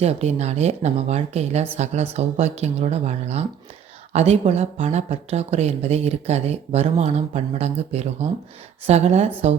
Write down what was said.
அப்படின்னாலே நம்ம வாழ்க்கையில் சகல சௌபாக்கியங்களோடு வாழலாம். அதே போல் பண பற்றாக்குறை என்பதே இருக்காது. வருமானம் பன்மடங்கு பெருகும். சகல.